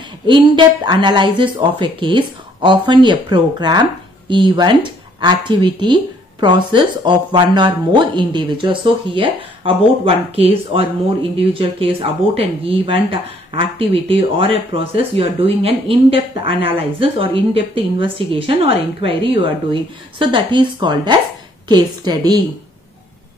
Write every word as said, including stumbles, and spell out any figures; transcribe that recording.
In-depth analysis of a case, often a program, event, activity, process of one or more individuals. So here about one case or more individual case, about an event, activity or a process, you are doing an in-depth analysis or in-depth investigation or inquiry you are doing. So that is called as case study.